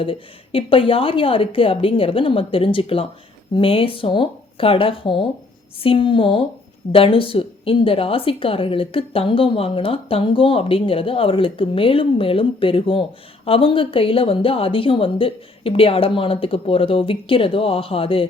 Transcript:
இப்போ யார் யாருக்கு அப்படிங்கிறத நம்ம தெரிஞ்சுக்கலாம். மேசம், கடகம், சிம்மம், தனுசு இந்த ராசிக்காரர்களுக்கு தங்கம் வாங்கினா தங்கம் அப்படிங்கிறது அவர்களுக்கு மேலும் மேலும் பெருகும். அவங்க கையில் வந்து அதிகம் வந்து இப்படி அடமானத்துக்கு போகிறதோ விற்கிறதோ ஆகாது.